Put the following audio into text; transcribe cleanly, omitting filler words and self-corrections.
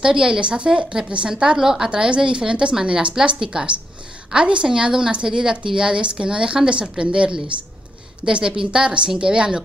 Historia y les hace representarlo a través de diferentes maneras plásticas. Ha diseñado una serie de actividades que no dejan de sorprenderles. Desde pintar sin que vean lo